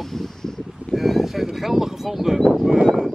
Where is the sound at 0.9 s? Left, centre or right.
Centre.